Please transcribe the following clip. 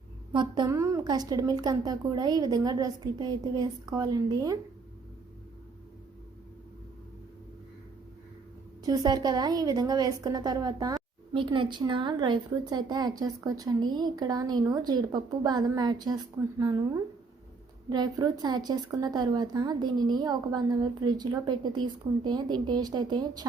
మొత్తం custard milk అంతా కూడా ఈ విధంగా డ్రస్కులపై అయితే వేసుకోవాలండి. చూసారు కదా, ఈ విధంగా వేసుకున్న తర్వాత మీకు నచ్చిన డ్రై ఫ్రూట్స్ అయితే యాడ్ చేసుకోవచ్చండి. ఇక్కడ నేను జీడిపప్పు, బాదం యాడ్ చేసుకుంటున్నాను. Dry fruits add చేసుకున్న తర్వాత దీనిని ఒక 1 అవర్ ఫ్రిడ్జ్లో పెట్టి తీసుకుంటే దీని టేస్ట్ అయితే